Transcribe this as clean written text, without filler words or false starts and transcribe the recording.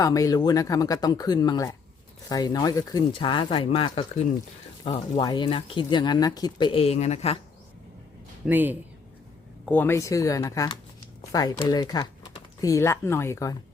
ไม่รู้นะคะ มันก็ต้องขึ้นมั่งแหละ ใส่น้อยก็ขึ้นช้าใส่มากก็ขึ้น ไวนะคิดอย่างนั้นนะคิดไปเองนะคะ นี่ กลัวไม่เชื่อนะคะ ใส่ไปเลยค่ะ ทีละหน่อยก่อน